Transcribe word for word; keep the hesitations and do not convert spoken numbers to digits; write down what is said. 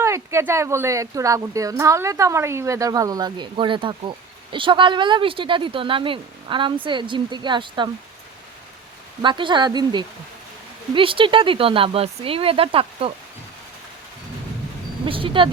আটকে যায় বলে একটু রাগ উঠে, নাহলে তো আমার এই ওয়েদার ভালো লাগে, ঘরে থাকো। সকালবেলা বৃষ্টিটা দিত না, আমি আরামসে জিম থেকে আসতাম, বাকি সারাদিন দেখতো। বৃষ্টিটা দিত না, বাস এই ওয়েদার থাকতো, বৃষ্টিটা।